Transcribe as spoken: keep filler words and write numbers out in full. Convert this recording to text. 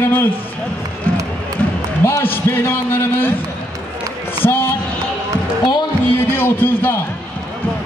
Baş pehlivanlarımız saat on yedi otuzda.